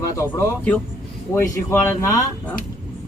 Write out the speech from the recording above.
વાત હોભળો. થયું? કોઈ શીખવાડે ના. હા?